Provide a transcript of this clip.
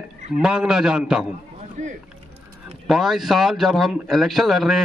मांगना जानता हूँ। 5 साल जब हम इलेक्शन लड़ रहे।